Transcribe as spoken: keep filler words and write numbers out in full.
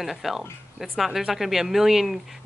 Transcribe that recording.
In a film. It's not, there's not gonna be a million.